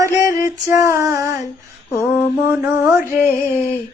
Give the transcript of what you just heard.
চাল, ও মনরে।